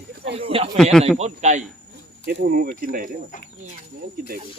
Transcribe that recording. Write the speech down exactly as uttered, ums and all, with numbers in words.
เอาไปเฮ็ดให้คนไก่ เฮ็ดหูหนูก็กินได้เด้อ แม่น แม่นกินได้เบิด